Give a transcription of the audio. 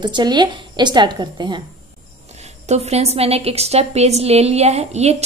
तो चलिए स्टार्ट करते हैं। तो फ्रेंड्स, मैंने एक एक्स्ट्रा पेज ले लिया है। ये